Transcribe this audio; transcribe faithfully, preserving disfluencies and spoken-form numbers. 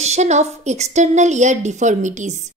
Of external ear deformities.